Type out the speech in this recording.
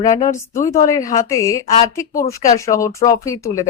Runners দুই দলের হাতে আর্থিক পুরস্কার সহ ট্রফি তুলে।